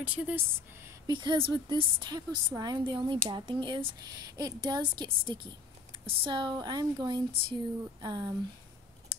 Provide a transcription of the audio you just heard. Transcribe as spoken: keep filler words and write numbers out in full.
To this, because with this type of slime, the only bad thing is it does get sticky. So I'm going to um,